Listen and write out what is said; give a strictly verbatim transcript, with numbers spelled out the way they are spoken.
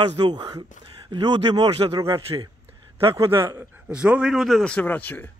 Vazduh, ljudi možda drugačiji. Tako da zovi ljude da se vraćaju.